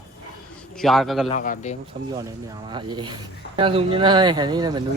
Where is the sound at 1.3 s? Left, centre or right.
Left.